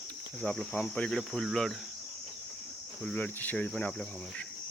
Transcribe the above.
असं आपलं फार्म. पलीकडे फुल ब्लडची शेळी पण आहे आपल्या फार्मवर.